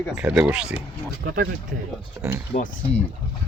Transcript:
খেতে বসছি। কথা করতে।